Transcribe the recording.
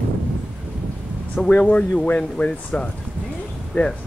So where were you when it started? Me? Yes.